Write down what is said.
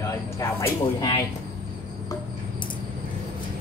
Rồi, nó cao 72.